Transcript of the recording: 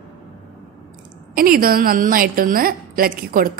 ഇനി ഇതൊന്ന് നന്നായിട്ടൊന്ന് ഇളക്കി കൊടുക്കാം.